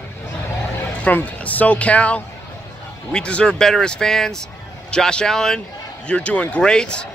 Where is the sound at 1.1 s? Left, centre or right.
Centre.